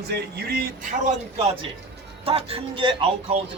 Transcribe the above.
유리 탈환까지 딱 한 개 아웃카운트.